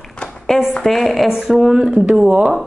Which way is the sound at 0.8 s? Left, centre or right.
Centre.